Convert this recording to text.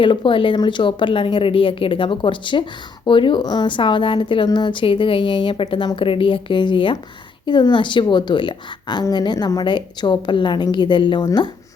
എളുപ്പമല്ലേ, നമ്മൾ ചോപ്പറിലാണെങ്കിൽ റെഡിയാക്കി എടുക്കാം. അപ്പോൾ കുറച്ച് ഒരു സാവധാനത്തിലൊന്ന് ചെയ്ത് കഴിഞ്ഞ് കഴിഞ്ഞാൽ പെട്ടെന്ന് നമുക്ക് റെഡിയാക്കുകയും ചെയ്യാം. ഇതൊന്നും നശിച്ചു പോകത്തുമില്ല. അങ്ങനെ നമ്മുടെ ചോപ്പറിലാണെങ്കിൽ ഇതെല്ലാം ഒന്ന്